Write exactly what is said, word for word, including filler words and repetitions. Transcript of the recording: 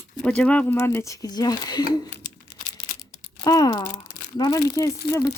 Acaba bunlar ne çıkacak? Aa, bana bir keresinde bu.